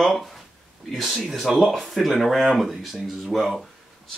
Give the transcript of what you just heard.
You see there's a lot of fiddling around with these things as well.